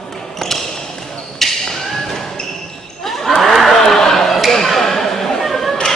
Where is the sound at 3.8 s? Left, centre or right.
Centre.